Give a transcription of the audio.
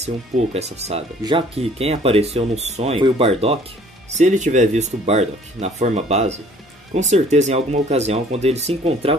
Um pouco essa saga, já que quem apareceu no sonho foi o Bardock. Se ele tiver visto o Bardock na forma base, com certeza em alguma ocasião, quando ele se encontrar